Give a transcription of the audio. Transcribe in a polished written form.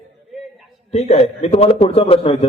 ठीक आहे, मी तुम्हाला पुढचा प्रश्न विचारतो.